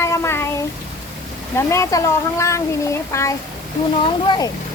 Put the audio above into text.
เอาใหม่ เดี๋ยวแม่จะรอข้างล่างทีนี้ไป ดูน้องด้วย